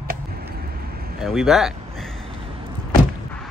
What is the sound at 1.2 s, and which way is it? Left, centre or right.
Speech, centre.